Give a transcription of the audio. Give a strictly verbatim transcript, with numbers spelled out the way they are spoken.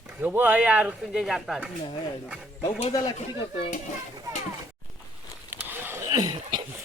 ह्यो बघ या ऋतुंजय जातात. भाऊ, बस झाला, किती करतो?